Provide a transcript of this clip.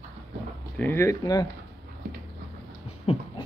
Tem jeito, né?